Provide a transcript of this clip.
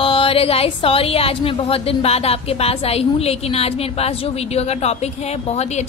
और guys sorry, आज मैं बहुत दिन बाद आपके पास आई हूँ, लेकिन आज मेरे पास जो वीडियो का टॉपिक है बहुत ही।